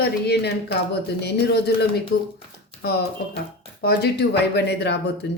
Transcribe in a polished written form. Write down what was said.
Reunion కాబోతుంది? ఎన్ని రోజుల్లో మీకు ఒక పాజిటివ్ వైబ్ అనేది రాబోతుంది?